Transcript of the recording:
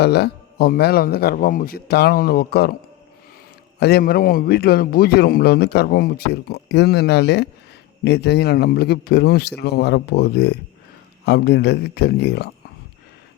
உன் மேலே வந்து கரப்பான்பூச்சி தானாக வந்து உட்காரும். அதே மாதிரி உன் வீட்டில் வந்து பூஜை ரூமில் வந்து கரப்பான்பூச்சி இருக்கும். இருந்தனாலே நீ தெரிஞ்சுக்கலாம் நம்மளுக்கு பெரும் செல்வம் வரப்போகுது அப்படின்றது தெரிஞ்சுக்கலாம்.